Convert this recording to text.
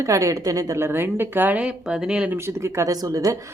Card எடுத்தேனே தெரில. 2 கார்டே 17 நிமிஷத்துக்கு கதை சொல்லுது.